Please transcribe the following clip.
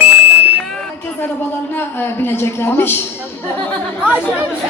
Herkes arabalarına bineceklermiş.